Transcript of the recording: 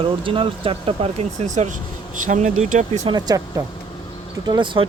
Original চারটা parking sensor, সামনে দুইটা, পিছনে চারটা, টোটালে ছয়টা।